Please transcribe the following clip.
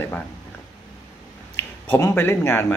บ้างนะครับ ผมไปเล่นงานมา